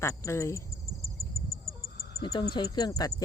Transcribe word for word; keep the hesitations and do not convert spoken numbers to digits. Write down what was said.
ตัดเลย ไม่ต้องใช้เครื่องตัด